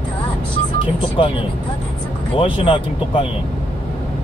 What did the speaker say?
김똑강이 무엇이나 김똑강이.